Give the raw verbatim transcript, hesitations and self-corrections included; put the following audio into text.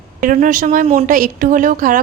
বেরোনোর সময় মনটা একটু হলেও খারাপ।